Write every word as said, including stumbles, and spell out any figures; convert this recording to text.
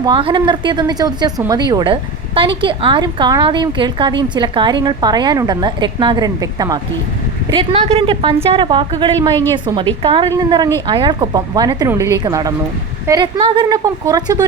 വാഹനം നിർത്തിയതെന്ന് ചോദിച്ച സുമതിയോട് തനിക്ക് ആരും കാണാതെയും കേൾക്കാതെയും ചില കാര്യങ്ങൾ പറയാനുണ്ടെന്ന് രത്നാകരൻ വ്യക്തമാക്കി. രത്നാകരന്റെ പഞ്ചാര വാക്കുകളിൽ മയങ്ങിയ സുമതി കാറിൽ നിന്നിറങ്ങി അയാൾക്കൊപ്പം വനത്തിനുള്ളിലേക്ക് നടന്നു. രത്നാകരനൊപ്പം കുറച്ചു ദൂരം.